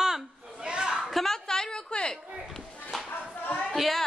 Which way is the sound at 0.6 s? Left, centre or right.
Right.